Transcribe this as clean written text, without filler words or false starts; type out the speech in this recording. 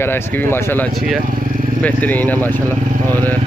वगैरह इसकी भी माशाल्लाह अच्छी है, बेहतरीन है माशाल्लाह। और।